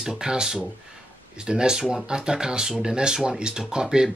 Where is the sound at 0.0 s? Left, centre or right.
Centre.